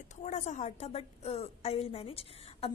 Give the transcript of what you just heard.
थोड़ा सा हार्ड था but I will manage. अब।